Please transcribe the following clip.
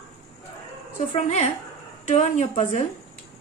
So from here, turn your puzzle.